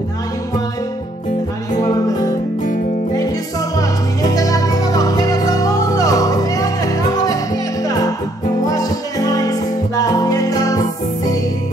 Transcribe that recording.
And how you want it, and how do you want to live it. Thank you so much. Mi gente latina, los quiero todo el mundo. Este año estamos de fiesta en Washington Heights. La fiesta sigue.